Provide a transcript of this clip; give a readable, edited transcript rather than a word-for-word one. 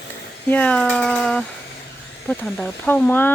Yog puag thaum ntawd phauj muab.